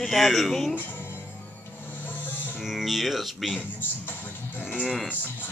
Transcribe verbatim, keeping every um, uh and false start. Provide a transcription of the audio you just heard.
Daddy Bean? Mm, yes, Bean. Mm.